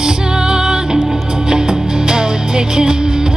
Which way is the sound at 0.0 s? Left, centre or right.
Centre.